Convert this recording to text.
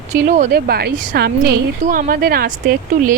ছিল ওদের বাড়ির সামনেই। যেহেতু আমাদের আসতে একটু লেট।